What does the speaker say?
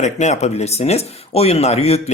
Ne yapabilirsiniz? Oyunlar.